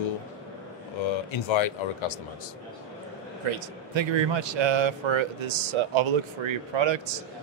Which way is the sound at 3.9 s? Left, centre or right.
Right.